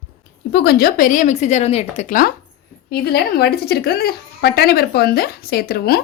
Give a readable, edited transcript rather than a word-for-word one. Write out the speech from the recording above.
இப்போ கொஞ்சம் பெரிய மிக்ஸி ஜார் வந்து எடுத்துக்கலாம். இதில் நம்ம வடிச்சு வச்சிருக்கிற இந்த பட்டாணி பருப்பை வந்து சேர்த்துருவோம்.